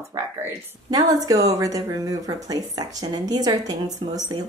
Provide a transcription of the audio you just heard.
Records. Now let's go over the remove replace section, and these are things mostly